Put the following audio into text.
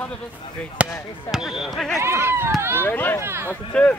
Great set. You ready? What's the tip?